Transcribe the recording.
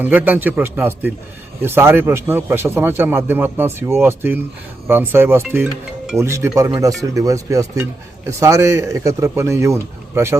संघटनांचे प्रश्न असतील, हे सारे प्रश्न प्रशासनाच्या माध्यमातून CO असतील, प्रांतसाहेब असतील, पोलीस डिपार्टमेंट असतील, DYSP असतील, हे सारे एकत्रपणे येऊन प्रशासन.